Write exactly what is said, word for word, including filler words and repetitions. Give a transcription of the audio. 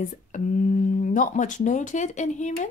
Is um, not much noted in humans.